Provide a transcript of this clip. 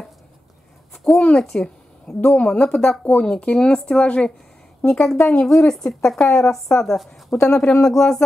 В комнате, дома, на подоконнике или на стеллаже никогда не вырастет такая рассада. Вот она прям на глазах.